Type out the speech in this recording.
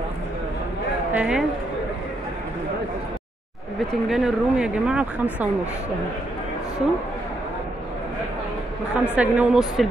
اهي. البتنجان الرومي يا جماعة ب5.5 اهو، بصوا ب5.5 جنيه.